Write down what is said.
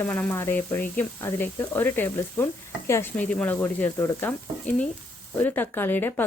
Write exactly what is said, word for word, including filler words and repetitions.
മണം മാറിയപ്പോഴേക്കും അതിലേക്ക് ഒരു ടേബിൾ സ്പൂൺ കാശ്മീരി മുളക് പൊടി ചേർത്ത് കൊടുക്കാം. ഇനി ഒരു തക്കാളിയുടെ.